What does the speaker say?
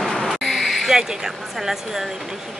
Ya llegamos a la Ciudad de México.